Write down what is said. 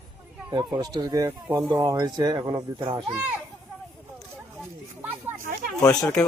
ফরেস্টারকে call দেওয়া হয়েছে, এখন অবধি তারা আসেনি। ফরেস্টারকে।